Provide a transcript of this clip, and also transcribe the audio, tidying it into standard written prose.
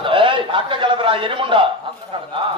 అక్క కలదురా ఎరిముండా.